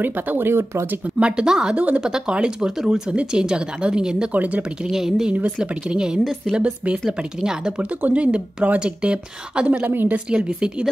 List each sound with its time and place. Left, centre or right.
0.0 s speech: right
1.2 s a woman's voice: centre
4.3 s speech: right
4.8 s a woman's voice: centre
5.3 s speech: right
7.1 s a woman's voice: centre
9.8 s speech: right
10.1 s speech: right